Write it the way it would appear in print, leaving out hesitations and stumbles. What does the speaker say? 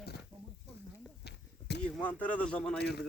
İyi, mantara da zaman ayırdık.